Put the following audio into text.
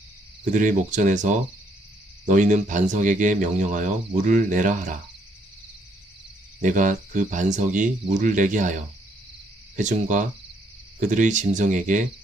그들의 목전에서 너희는 반석에게 명령하여 물을 내라 하라. 내가 그 반석이 물을 내게 하여 회중과 그들의 짐승에게